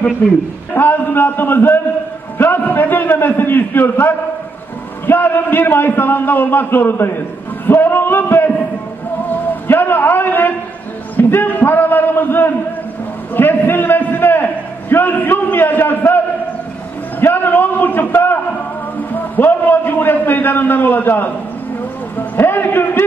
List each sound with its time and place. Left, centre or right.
0.7 s a man's voice: left
9.7 s a man's voice: left
11.1 s a sound: left
13.3 s a man's voice: left
17.2 s a man's voice: left
22.4 s a man's voice: left